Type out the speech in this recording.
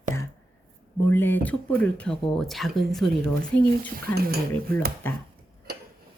몰래 촛불을 켜고 작은 소리로 생일 축하 노래를 불렀다.